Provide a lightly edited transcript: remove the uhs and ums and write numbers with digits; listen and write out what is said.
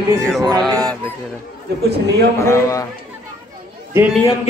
भीड़ हो रहा है, देखिए जो कुछ नियम है, जे नियम।